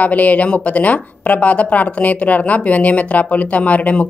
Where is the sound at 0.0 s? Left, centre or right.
Left.